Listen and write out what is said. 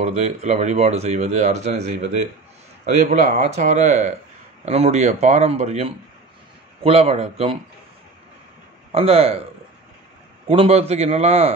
போகிறது, இல்லை வழிபாடு செய்வது, அர்ச்சனை செய்வது, அதே போல் ஆச்சார நம்முடைய பாரம்பரியம், குல வழக்கம், அந்த குடும்பத்துக்கு என்னெல்லாம்.